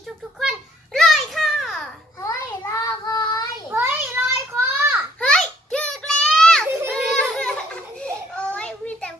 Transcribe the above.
ทุกๆคนลอยคอ เฮ้ยลอคอย เฮ้ยลอยคอ เฮ้ยถึกแล้ว โอ้ยมีแต่